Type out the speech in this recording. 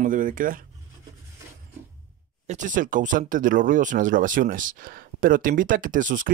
Debe de quedar. Este es el causante de los ruidos en las grabaciones, pero te invito a que te suscribas.